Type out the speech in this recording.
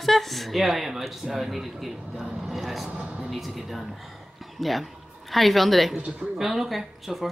Yeah, I am. I just needed to get it done. It needs to get done. Yeah. How are you feeling today? Feeling okay so far.